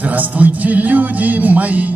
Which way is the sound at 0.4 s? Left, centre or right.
Right.